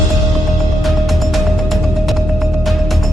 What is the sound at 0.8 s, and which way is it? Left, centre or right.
Music, centre.